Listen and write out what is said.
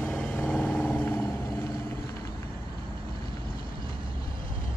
(no speech)